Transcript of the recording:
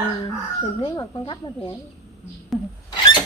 Thì nếu mà con khách thì vậy.